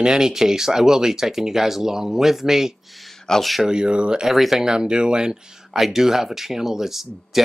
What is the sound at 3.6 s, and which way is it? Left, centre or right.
Speech, right.